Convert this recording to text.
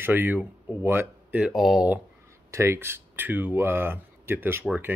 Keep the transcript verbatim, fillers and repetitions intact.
Show you what it all takes to uh, get this working.